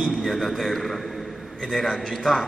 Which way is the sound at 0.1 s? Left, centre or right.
Centre.